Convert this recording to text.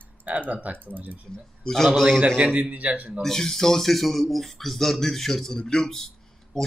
Nereden taktın hocam şimdi? Hocam Arabada giderken dinleyeceğim şimdi onu. Düşünsene ses onu. Of, kızlar ne düşer sana biliyor musun? O